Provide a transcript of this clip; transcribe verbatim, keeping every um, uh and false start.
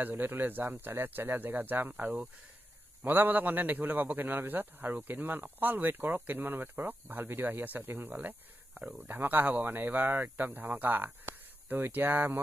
য'লে ত'লে যাম, চালিয়া চালিয়া জেগাত যাম আৰু মজা মজা কণ্টেণ্ট দেখিবলৈ পাব কেইদিনমানৰ পিছত। আৰু কেইদিনমান অকল ৱেইট কৰক, কেইদিনমান ৱেইট কৰক, ভাল ভিডিঅ' আহি আছে অতি সোনকালে আৰু ধামাকা হ'ব, মানে এইবাৰ একদম ধামাকা। তো এতিয়া মই।